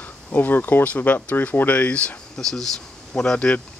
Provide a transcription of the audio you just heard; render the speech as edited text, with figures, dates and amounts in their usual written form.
Over a course of about 3 or 4 days, this is what I did.